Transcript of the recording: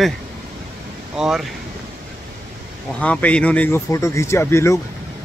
और वहाँ पे इन्होंने एक फ़ोटो खींची। अभी लोग।